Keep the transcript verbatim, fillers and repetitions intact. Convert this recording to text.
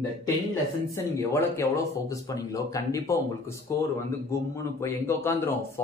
இந்த டென் லெசன்ஸை நீங்க எவ்வளோக்கு எவ்வளோ ஃபோக்கஸ் பண்ணீங்களோ கண்டிப்பா உங்களுக்கு ஸ்கோர் வந்து கும்முன்னு போய் எங்க உட்காந்துரும்.